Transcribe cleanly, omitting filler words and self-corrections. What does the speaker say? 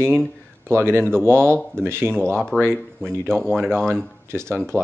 Plug it into the wall, the machine will operate. When you don't want it on, just unplug.